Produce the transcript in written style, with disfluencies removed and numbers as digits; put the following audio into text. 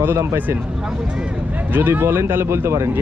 কত দাম পাইছেন? যদি বলেন তাহলে বলতে পারেন।